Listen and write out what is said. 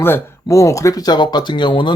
뭐 그래픽 작업 같은 경우는.